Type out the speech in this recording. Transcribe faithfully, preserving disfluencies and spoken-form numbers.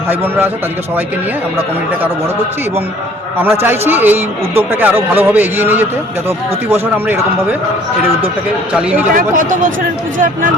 ভাই বোনরা আছে, তাদেরকে সবাইকে নিয়ে আমরা কমিটিটাকে আরও বড় করছি এবং আমরা চাইছি এই উদ্যোগটাকে আরও ভালোভাবে এগিয়ে নিয়ে যেতে, যাতে প্রতি বছর আমরা এরকমভাবে এই উদ্যোগটাকে চালিয়ে নিয়ে যেতে পারি। কত বছরের পুজো আপনাদের?